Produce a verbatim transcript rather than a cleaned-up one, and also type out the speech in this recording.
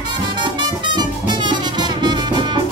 (no speech)